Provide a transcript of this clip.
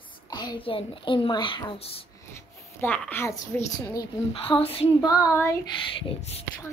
Alien in my house that has recently been passing by. It's